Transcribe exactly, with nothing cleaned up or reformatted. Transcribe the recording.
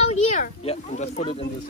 Here. Yeah, and just put it in this.